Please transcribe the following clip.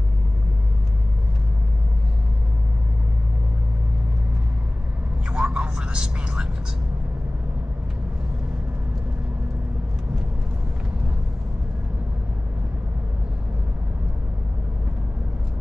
You are over the speed limit.